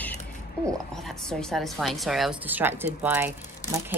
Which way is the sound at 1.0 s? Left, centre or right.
Centre.